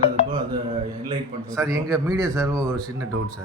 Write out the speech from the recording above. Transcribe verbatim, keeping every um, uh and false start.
அதுக்கும் அதை என்லைட் பண்ணுறது. சார், எங்கள் மீடியா சார், ஒரு சின்ன டவுட் சார்.